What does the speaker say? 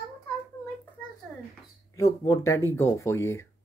I want to open my presents. Look what Daddy got for you.